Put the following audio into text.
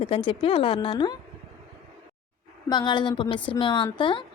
అందుకని చెప్పి అలా అన్నాను. బంగాళదుంప మిశ్రమం అంతా.